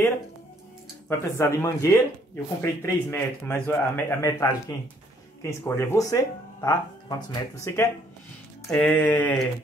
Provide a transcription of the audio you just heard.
Vai precisar de mangueira. Eu comprei 3 metros, mas a metragem quem escolhe é você, tá? Quantos metros você quer.